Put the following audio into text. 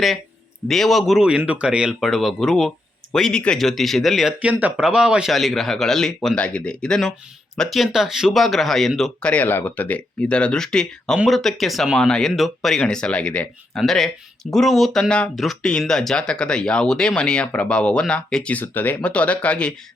ದೇವಗುರು ಎಂದು ಕರೆಯಲ್ಪಡುವ ಗುರುವು ವೈದಿಕ ಜ್ಯೋತಿಷ್ಯದಲ್ಲಿ ಅತ್ಯಂತ ಪ್ರಭಾವಶಾಲಿ ಗ್ರಹಗಳಲ್ಲಿ ಒಂದಾಗಿದೆ. ಇದನ್ನು ಅತ್ಯಂತ ಶುಭ ಗ್ರಹ ಎಂದು ಕರೆಯಲಾಗುತ್ತದೆ. ಇದರ ದೃಷ್ಟಿ ಅಮೃತಕ್ಕೆ ಸಮಾನ ಎಂದು ಪರಿಗಣಿಸಲಾಗಿದೆ. ಅಂದರೆ ಗುರುವು ತನ್ನ ದೃಷ್ಟಿಯಿಂದ ಜಾತಕದ ಯಾವುದೇ ಮನೆಯ ಪ್ರಭಾವವನ್ನು ಹೆಚ್ಚಿಸುತ್ತದೆ ಮತ್ತು ಅದಕ್ಕಾಗಿ.